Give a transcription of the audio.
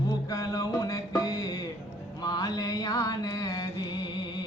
பூக்களும் உனக்கு மாலையானதே.